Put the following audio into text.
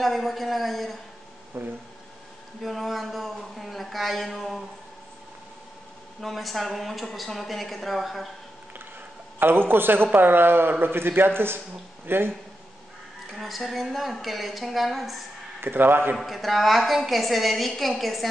La vivo aquí en La Gallera. Muy bien. Yo no ando en la calle, no me salgo mucho, pues uno tiene que trabajar. ¿Algún consejo para los principiantes, Jenny? Que no se rindan, que le echen ganas. Que trabajen. Que trabajen, que se dediquen, que sean.